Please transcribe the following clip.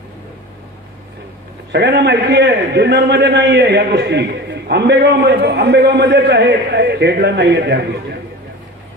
सगळ्यांना माहिती आहे, जुन्नरमध्ये नाही आहे ह्या गोष्टी, आंबेगावमध्येच आहे, खेडला नाही आहेत ह्या गोष्टी.